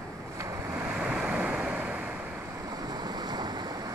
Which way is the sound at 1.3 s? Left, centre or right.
Right.